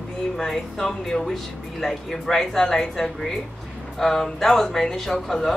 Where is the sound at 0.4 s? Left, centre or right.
Centre.